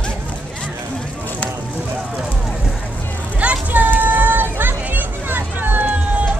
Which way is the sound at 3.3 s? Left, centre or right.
Right.